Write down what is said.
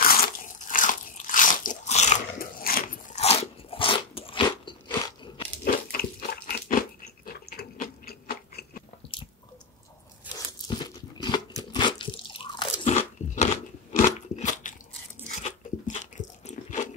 (no speech)